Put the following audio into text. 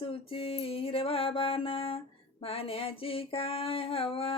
तुझी हिरवा बाणा, बाण्याची काय हवा.